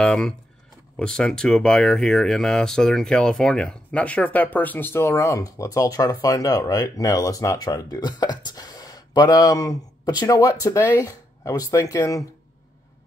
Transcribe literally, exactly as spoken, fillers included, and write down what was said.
Um, was sent to a buyer here in uh, Southern California. Not sure if that person's still around. Let's all try to find out, right? No, let's not try to do that. But, um, but you know what? Today, I was thinking